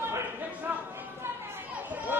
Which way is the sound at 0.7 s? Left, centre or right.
Right.